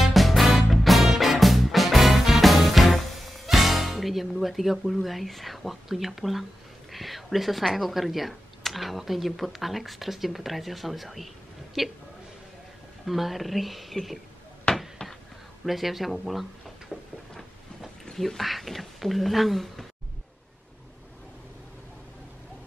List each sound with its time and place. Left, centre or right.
0.0 s music: centre
6.9 s speech: centre
13.0 s speech: centre
14.7 s basketball bounce: centre
15.6 s a sound: centre
18.1 s speech: centre